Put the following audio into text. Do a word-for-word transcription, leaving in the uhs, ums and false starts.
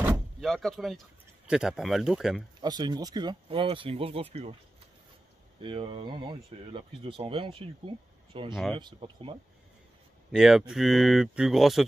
Il y a quatre-vingts litres. Peut-être t'as pas mal d'eau quand même. Ah, c'est une grosse cuve, hein. Ouais, ouais, c'est une grosse, grosse cuve. Ouais. Et euh, non, non, c'est la prise de cent vingt aussi, du coup. Sur un J neuf, c'est pas trop mal. Et euh, plus, plus grosse.